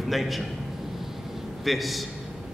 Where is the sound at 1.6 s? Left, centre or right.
Centre.